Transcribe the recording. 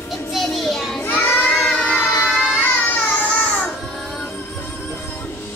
It's Indiana.